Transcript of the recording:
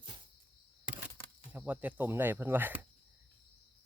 ครับว่าแต่ต้มได้เพิ่นว่า